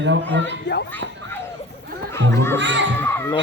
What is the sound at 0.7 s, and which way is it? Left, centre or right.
Speech, left.